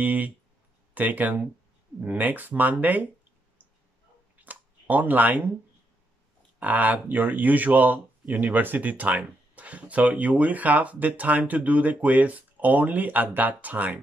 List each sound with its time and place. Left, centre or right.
0.0 s speech: right
4.5 s a sound: right
6.6 s speech: right